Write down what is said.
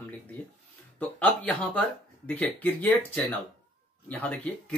हम लिख दिए। तो अब यहाँ पर देखिए क्रिएट चैनल, यहाँ देखिए।